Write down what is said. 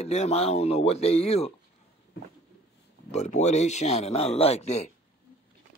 Them, I don't know what they is. But boy, they shining. I like that.